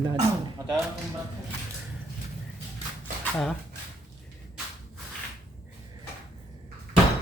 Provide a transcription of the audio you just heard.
Ha?